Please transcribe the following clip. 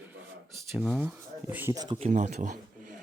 Стіна і вхід в ту кімнату.